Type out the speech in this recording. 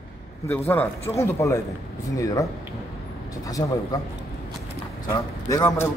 근데 우산아, 조금 더 빨라야 돼. 무슨 얘기더라? 자, 다시 한번 해볼까? 자, 내가 한번 해볼게.